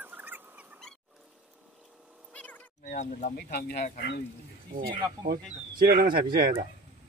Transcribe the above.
ꯃꯌꯥꯝꯅ ꯂꯥꯃꯩ ꯊꯥꯡꯕꯤ ꯍꯥꯏꯔ ꯈꯪꯅꯔꯤꯁꯦ꯫ ꯁꯤ ꯉꯥꯄ꯭ꯔꯨꯝ ꯄꯤꯖꯩꯗꯣ꯫ ꯁꯤꯔ ꯅꯪ ꯉꯁꯥꯏ ꯄꯤꯖꯩ ꯍꯥꯏꯗꯣ?